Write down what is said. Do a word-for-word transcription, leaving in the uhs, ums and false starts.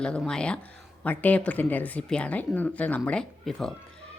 ഉള്ളതുമായ വട്ടയപ്പത്തിന്റെ റെസിപ്പിയാണ് ഇന്നത്തെ നമ്മുടെ വിഭവം.